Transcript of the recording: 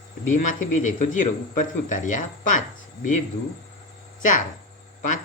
2માંથી 2 જાય તો 0, ઉપરથી ઉતાર્યા 5, 2 દુ 4, 5.